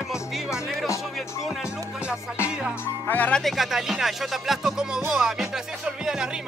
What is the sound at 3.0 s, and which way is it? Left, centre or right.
Speech, left.